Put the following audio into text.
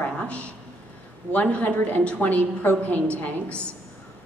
Trash, 120 propane tanks,